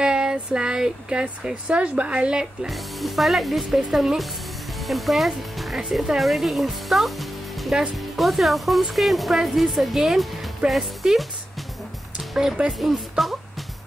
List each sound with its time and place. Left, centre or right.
0.0 s speech: centre
2.7 s speech: centre
4.7 s speech: centre
12.2 s music: centre
13.2 s speech: centre